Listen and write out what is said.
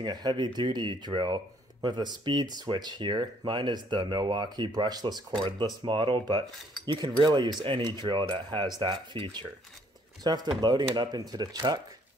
A heavy duty drill with a speed switch here. Mine is the Milwaukee brushless cordless model, but you can really use any drill that has that feature. So after loading it up into the chuck,